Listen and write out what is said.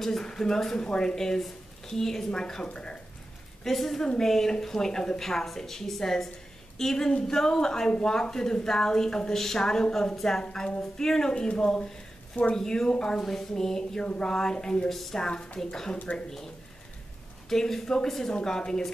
Which is the most important, is he is my comforter. This is the main point of the passage. He says, even though I walk through the valley of the shadow of death, I will fear no evil, for you are with me, your rod and your staff, they comfort me. David focuses on God being his